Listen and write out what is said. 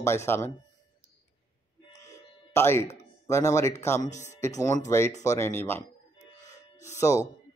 By 7. Tide, whenever it comes, it won't wait for anyone. So,